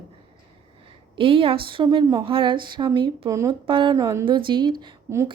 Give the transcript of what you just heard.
এই আশ্রমের মহারাজ স্বামী প্রণতপালানন্দজির মুখে।